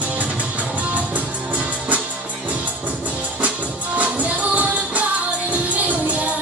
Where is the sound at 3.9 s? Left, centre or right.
Right.